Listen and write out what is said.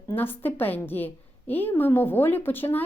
На стипендії і мимоволі починаю.